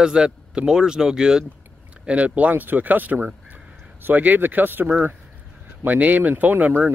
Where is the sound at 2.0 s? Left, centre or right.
Right.